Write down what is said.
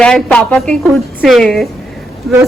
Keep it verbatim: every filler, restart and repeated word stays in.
দেখ, পাপাকে খুঁজছে।